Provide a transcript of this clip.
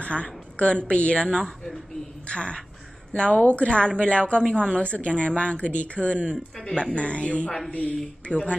คะเกินปีแล้วเนาะ เกินปี ค่ะ แล้วคือทานไปแล้วก็มีความรู้สึกยังไงบ้างคือดีขึ้น ก็ดี แบบไหน ผิวพรรณดี ผิวพรรณ